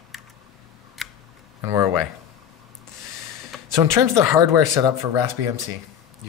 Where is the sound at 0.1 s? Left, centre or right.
Centre.